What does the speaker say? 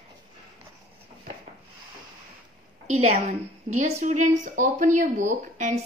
11. Dear students, open your book and